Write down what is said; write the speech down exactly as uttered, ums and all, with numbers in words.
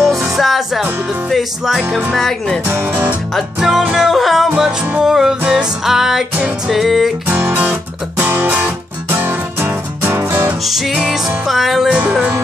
Rolls his eyes out with a face like a magnet. I don't know how much more of this I can take. She's filing her